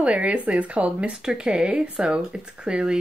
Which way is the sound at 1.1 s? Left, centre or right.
Centre.